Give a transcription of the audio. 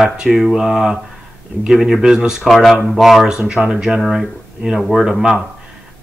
Back to giving your business card out in bars and trying to generate, word of mouth.